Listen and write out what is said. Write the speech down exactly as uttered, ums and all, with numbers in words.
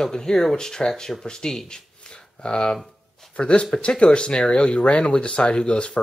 Token here, which tracks your prestige. Um, for this particular scenario, you randomly decide who goes first.